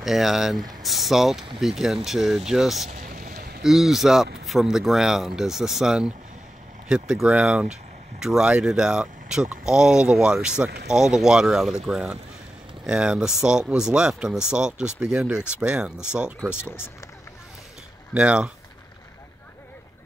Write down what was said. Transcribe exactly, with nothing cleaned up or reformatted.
And salt began to just ooze up from the ground as the sun hit the ground, dried it out, took all the water, sucked all the water out of the ground, and the salt was left, and the salt just began to expand, the salt crystals. Now,